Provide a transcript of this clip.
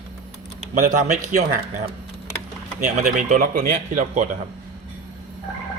มันจะทำให้เขี้ยวหักนะครับ เนี่ยมันจะมีตัวล็อกตัวเนี้ยที่เรากดนะครับ